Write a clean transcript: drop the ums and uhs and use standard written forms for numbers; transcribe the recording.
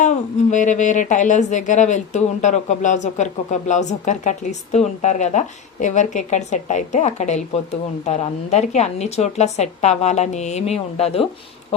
వేరే వేరే టైలర్స్ దగ్గర వెళ్తూ ఉంటారు. ఒక బ్లౌజ్ ఒకరికి, ఒక బ్లౌజ్ ఒకరికి అట్లా ఇస్తూ ఉంటారు కదా. ఎవరికి ఎక్కడ సెట్ అయితే అక్కడ వెళ్ళిపోతూ ఉంటారు. అందరికీ అన్ని చోట్ల సెట్ అవ్వాలని ఏమీ ఉండదు.